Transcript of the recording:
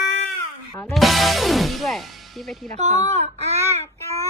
เริ่มอ่านชี้ด้วยชี้ไปทีละ ก คำ อากา